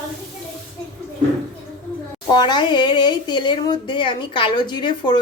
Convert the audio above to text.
কড়াইয়ের এই তেলের মধ্যে আমি কালো জিরে ফোড়ন।